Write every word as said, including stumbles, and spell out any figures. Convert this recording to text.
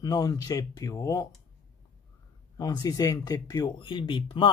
Non c'è più, non si sente più il bip, ma.